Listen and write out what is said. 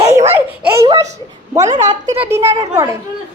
এইবার এইবার বলো, রাত্রিটা ডিনারের পরে।